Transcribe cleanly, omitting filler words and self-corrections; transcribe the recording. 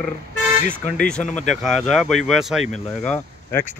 जिस कंडीशन में दिखाया जाए भाई वैसा ही मिलेगा। एक्स्ट्रा।